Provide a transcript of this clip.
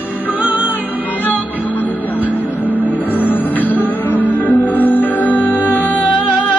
May